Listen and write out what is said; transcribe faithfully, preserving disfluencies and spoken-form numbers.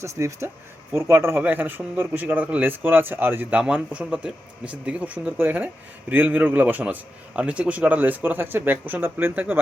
স্লিভসটা four quarter হবে। এখানে সুন্দর কুশি কাটার একটা লেস করা আছে। আর এই যে দামান পোর্শনটাতে নিচের দিকে খুব সুন্দর করে এখানে রিয়েল মিররগুলো বসানো আছে। আর নিচে কুশি কাটার লেস করা থাকছে। ব্যাক পোর্শনটা প্লেন থাকবে।